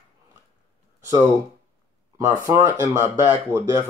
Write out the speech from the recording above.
So my front and my back will definitely